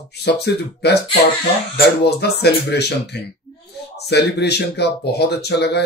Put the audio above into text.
सबसे जो best part था that was the celebration thing. Celebration का बहुत अच्छा लगा।